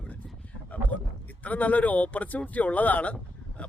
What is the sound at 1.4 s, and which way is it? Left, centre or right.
Speech, left.